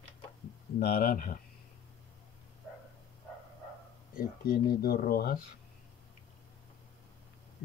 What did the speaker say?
Naranja. Él tiene dos rojas.